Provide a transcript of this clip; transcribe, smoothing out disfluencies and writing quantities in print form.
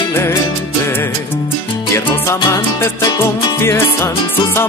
Silente, tiernos amantes te confiesan sus.